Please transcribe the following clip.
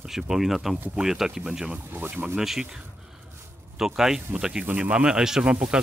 Właśnie Paulina tam kupuje taki, będziemy kupować magnesik. Tokaj, bo takiego nie mamy. A jeszcze wam pokażę.